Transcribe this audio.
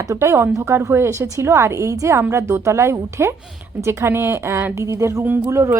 এতটাই অন্ধকার হয়ে এসেছিল। আর এই যে আমরা দোতলায় উঠে যেখানে দিদিদের রুমগুলো।